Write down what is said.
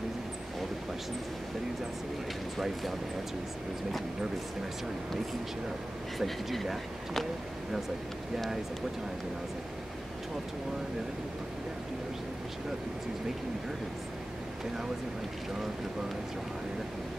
Reason, all the questions that he was asking me, and he was writing down the answers, it was making me nervous, and I started making shit up. It's like, did you nap today? And I was like, yeah. He's like, what time? And I was like, 12 to 1, and I didn't fucking nap, dude. I was just making shit up because he was making me nervous. And I wasn't like drunk or buzzed or high or nothing.